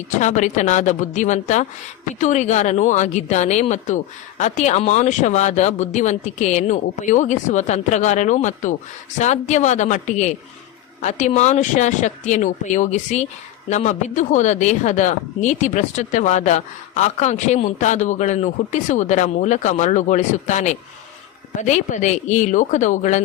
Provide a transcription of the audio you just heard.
ಇಚ್ಛಾಭರಿತನಾದ ಬುದ್ಧಿವಂತ ಪಿತೂರಿಗಾರನೂ ಆಗಿದ್ದಾನೆ ಮತ್ತು ಅತಿ ಅಮಾನುಷವಾದ ಬುದ್ಧಿವಂತಿಕೆಯನ್ನು ಉಪಯೋಗಿಸುವ ತಂತ್ರಗಾರನು ಮತ್ತು ಸಾಧ್ಯವಾದ ಮಟ್ಟಿಗೆ ಅತಿಮಾನುಷ ಶಕ್ತಿಯನ್ನು ಉಪಯೋಗಿಸಿ ನಮ್ಮ ಬಿದ್ದುಹೋದ ದೇಹದ ನೀತಿ ಭ್ರಷ್ಟತ್ವವಾದ ಆಕಾಂಕ್ಷೆ ಮುಂತಾದವುಗಳನ್ನು ಹುಟ್ಟಿಸುವುದರ ಮೂಲಕ ಮರಳುಗೊಳಿಸುತ್ತಾನೆ. ಪದೇ ಪದೇ ಈ ಲೋಕದವುಗಳನ್ನು.